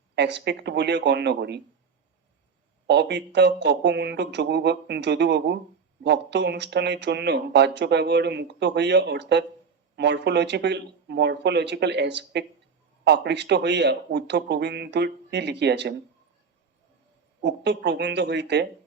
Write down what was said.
Aspect বলিয়া গণ্য করি। অবিদ্যা কপমুণ্ডক যদুবাবু ভক্ত অনুষ্ঠানের জন্য বাহ্য ব্যবহারে মুক্ত হইয়া অর্থাৎ মরফোলজিক্যাল অ্যাসপেক্ট আকৃষ্ট হইয়া ঊর্ধ্ব প্রবন্ধটি লিখিয়াছেন। উক্ত প্রবন্ধ হইতে।